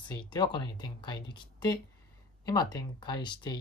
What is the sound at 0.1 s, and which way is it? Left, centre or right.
Speech, centre.